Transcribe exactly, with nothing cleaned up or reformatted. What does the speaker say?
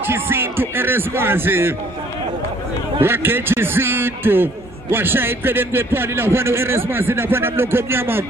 Isintu Erasmus wageja isintu, washaya eceleni kwepali laphana u-Erasmus laphana mlungu omnyama.